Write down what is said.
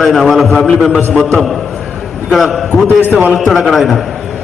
ఆయన వాళ్ళ family members మొత్తం ఇక్కడ కూతేస్తే వలుకుతాడు అక్కడ ఆయన.